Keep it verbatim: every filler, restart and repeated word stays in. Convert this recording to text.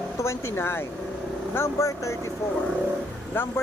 twenty-nine, number thirty-four, number